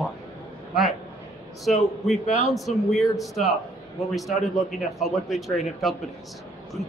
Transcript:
All right, so we found some weird stuff when we started looking at publicly traded companies.